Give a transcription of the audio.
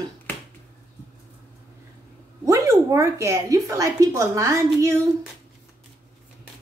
Where you work at? You feel like people are lying to you?